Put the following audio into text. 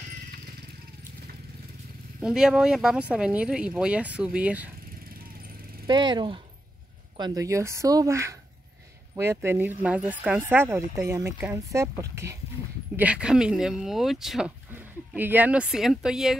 Un día vamos a venir y voy a subir. Pero cuando yo suba, voy a tener más descansada. Ahorita ya me cansé porque ya caminé mucho y ya no siento llegar.